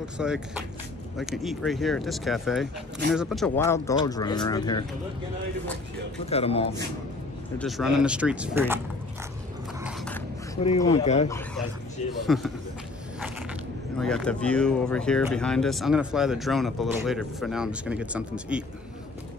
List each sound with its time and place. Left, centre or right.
0.2 s speech: centre
6.2 s speech: centre
7.5 s speech: centre
9.8 s a sound: centre
10.6 s speech: centre
11.2 s speech: centre
13.9 s speech: centre